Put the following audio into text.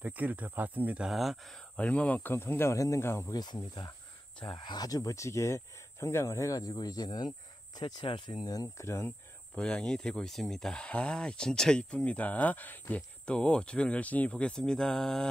몇 개를 더 봤습니다. 얼마만큼 성장을 했는가 한번 보겠습니다. 자, 아주 멋지게 성장을 해가지고 이제는 채취할 수 있는 그런 모양이 되고 있습니다. 아, 진짜 이쁩니다. 예, 또 주변을 열심히 보겠습니다.